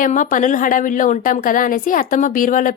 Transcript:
అమ్మ పనులు హడావిడిలో ఉంటాం కదా అనేసి అత్తమ్మ బీరువాలో.